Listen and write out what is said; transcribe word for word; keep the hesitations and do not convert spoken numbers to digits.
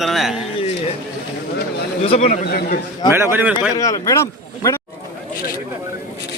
Madam, కొంచెం మీరు madam, madam.